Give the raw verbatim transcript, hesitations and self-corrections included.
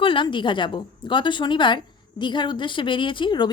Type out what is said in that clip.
করলাম দীঘা যাব। গত শনিবার দীঘার উদ্দেশ্যে বেরিয়েছি। রবি।